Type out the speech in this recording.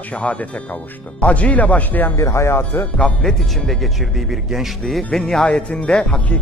Şehadete kavuştu. Acıyla başlayan bir hayatı, gaflet içinde geçirdiği bir gençliği ve nihayetinde hakiki